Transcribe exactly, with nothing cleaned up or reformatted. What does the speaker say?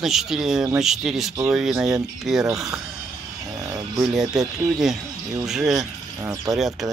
На четыре, на четыре с половиной амперах были опять люди, и уже порядка.